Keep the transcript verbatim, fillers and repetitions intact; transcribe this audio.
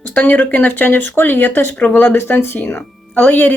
Останні роки навчання в школі я теж провела дистанційно, але є.